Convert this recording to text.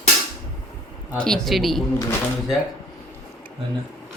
આ ખાશે ખીચડી. બપોરનું ગલકાનું શાક અને.